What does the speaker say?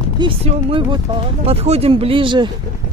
И все, мы вот подходим ближе.